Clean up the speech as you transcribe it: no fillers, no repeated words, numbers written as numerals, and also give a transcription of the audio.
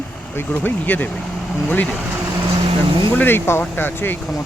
ওই গ্রহই নিজে দেবে, মঙ্গলই দেবে। মঙ্গলের এই পাওয়ারটা আছে, এই ক্ষমতা।